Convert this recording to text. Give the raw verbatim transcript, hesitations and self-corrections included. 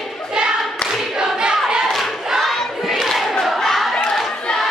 Down, we come back every time. We never go out of style.